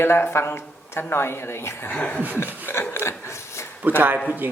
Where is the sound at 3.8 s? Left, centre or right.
Right.